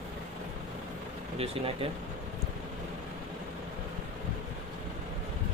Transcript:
Do you see Nike?